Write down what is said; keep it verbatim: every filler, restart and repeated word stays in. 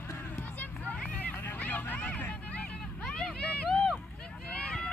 Allez, regarde la tête.